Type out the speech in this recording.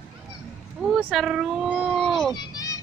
Seru.